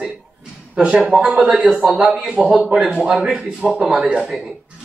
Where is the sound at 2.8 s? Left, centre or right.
Centre.